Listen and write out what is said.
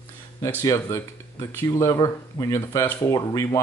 Next you have the Q lever. When you're in the fast forward or rewind.